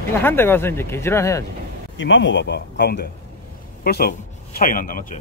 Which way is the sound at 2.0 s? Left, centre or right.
Left.